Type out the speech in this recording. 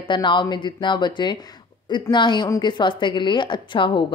तनाव में जितना बचें इतना ही उनके स्वास्थ्य के लिए अच्छा होगा।